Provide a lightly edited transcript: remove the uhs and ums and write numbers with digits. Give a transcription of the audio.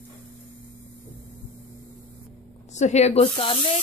So here goes garlic.